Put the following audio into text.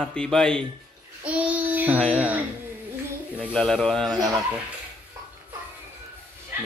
Tibay. Ayan. Pinaglalaroan na ng anak ko.